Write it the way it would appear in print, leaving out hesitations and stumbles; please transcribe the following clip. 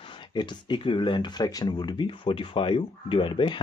Its equivalent fraction would be 45 divided by